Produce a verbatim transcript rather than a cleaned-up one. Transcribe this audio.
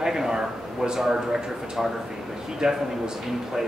Wagenaar was our director of photography, but he definitely was in play.